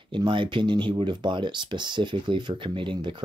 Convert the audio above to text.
In my opinion, he would have bought it specifically for committing the crime.